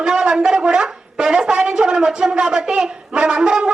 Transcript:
ఉన్న వాళ్ళందరూ కూడా పేద స్థాయి నుంచి మనం వచ్చాం కాబట్టి మనం అందరం.